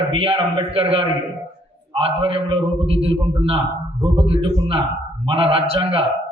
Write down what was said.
BR Ambedkar గారి ఆధ్వర్యంలో రూపుదిద్దుకున్న మన రాజ్యాంగ.